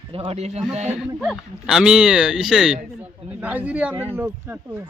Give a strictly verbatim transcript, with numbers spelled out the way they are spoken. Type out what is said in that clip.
আমি ইসে। নাইজেরিয়ানের লোক।